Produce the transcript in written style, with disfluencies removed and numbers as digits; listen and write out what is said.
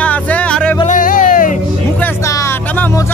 আছে। আৰু এইফালে এই মুকেশ দা, তামা মজা।